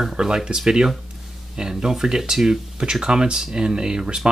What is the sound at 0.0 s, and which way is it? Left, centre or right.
Speech, centre.